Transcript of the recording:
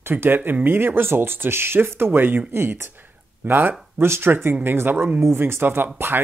To get immediate results, to shift the way you eat, not restricting things, not removing stuff, not piling.